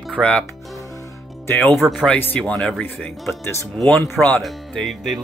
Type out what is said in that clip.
Crap. They overprice you on everything, but this one product, they